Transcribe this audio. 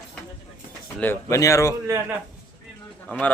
એટલે બન્યા રહો અમારા.